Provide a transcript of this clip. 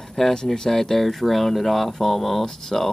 Passenger side there is rounded off almost, so.